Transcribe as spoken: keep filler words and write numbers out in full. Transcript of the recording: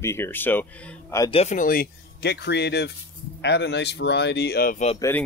Be here. So uh, definitely get creative, add a nice variety of uh, bedding.